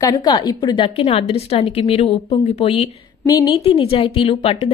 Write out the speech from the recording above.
కనుక ఇప్పుడు దక్కిన అదృష్టానికి మీరు ఉప్పొంగిపోయి మీ నీతి నిజాయితీలు పట్టుదల.